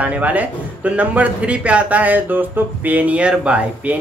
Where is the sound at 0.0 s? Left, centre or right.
Right.